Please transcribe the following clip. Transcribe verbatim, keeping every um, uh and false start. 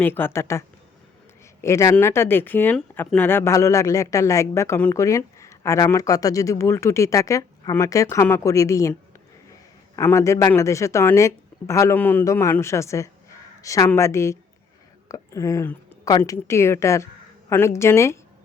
এই কথাটা। এই রান্নাটা দেখিয়েন আপনারা, ভালো লাগলে একটা লাইক বা কমেন্ট করিয়েন, আর আমার কথা যদি ভুল ত্রুটি থাকে আমাকে ক্ষমা করে দিয়েন। আমাদের বাংলাদেশে তো অনেক ভালো মন্দ মানুষ আছে, সাংবাদিক, কন্টেন্ট ক্রিয়েটার অনেকজনে।